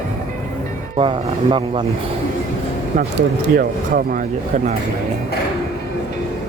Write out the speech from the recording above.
ว่าบางวัน นักท่องเที่ยวเข้ามาเยอะขนาดไหน